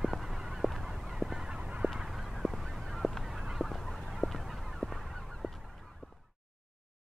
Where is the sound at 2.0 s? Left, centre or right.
Centre.